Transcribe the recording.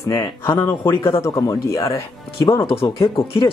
ね。鼻の彫り方とかもリアル。牙の塗装結構綺麗。